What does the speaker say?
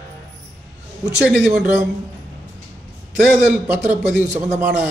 உச்ச நீதிமன்றம் தேர்தல் பத்திரப்பதிவு சம்பந்தமான